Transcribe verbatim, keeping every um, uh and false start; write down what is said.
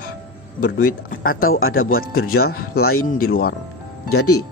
berduit atau ada buat kerja lain di luar. Jadi,